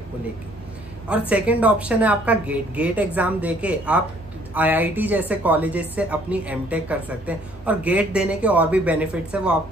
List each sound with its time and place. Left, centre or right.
1.3 s a woman's voice: centre